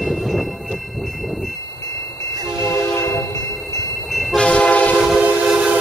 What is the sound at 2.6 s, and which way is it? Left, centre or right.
Train, left.